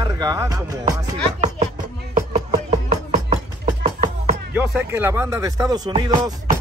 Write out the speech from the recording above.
Amarga, como ácida. Yo sé que la banda de Estados Unidos.